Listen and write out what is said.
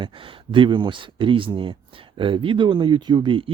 Дивимось різні відео на YouTube.